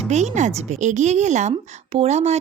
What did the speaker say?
নাচবে। এগিয়ে গেলাম পোড়ামাটি।